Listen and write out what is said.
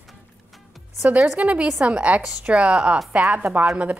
So there's going to be some extra fat at the bottom of the